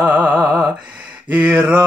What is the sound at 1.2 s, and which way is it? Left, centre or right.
Mantra, centre.